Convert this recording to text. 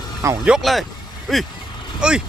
เอายกเลย เอ้ย เอ้ย